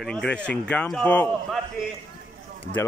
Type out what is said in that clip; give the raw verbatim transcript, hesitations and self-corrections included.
L'ingresso in campo della